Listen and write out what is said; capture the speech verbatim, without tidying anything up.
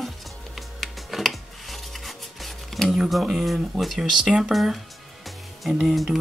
Then you go in with your stamper and then do